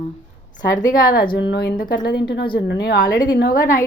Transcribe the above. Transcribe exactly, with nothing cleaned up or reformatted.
సర్ది కాదా జున్ను? ఎందుకు అట్లా తింటున్నావు జున్ను? నువ్వు ఆల్రెడీ తిన్నావుగా నైట్.